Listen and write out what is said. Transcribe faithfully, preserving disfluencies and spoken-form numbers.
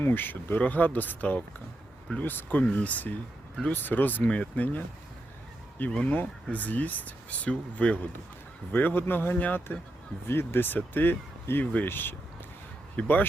Тому що дорога доставка, плюс комісії, плюс розмитнення, і воно з'їсть всю вигоду. Вигодно ганяти від десяти і вище. Хіба